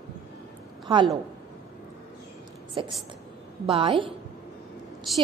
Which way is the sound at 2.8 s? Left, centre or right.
Centre.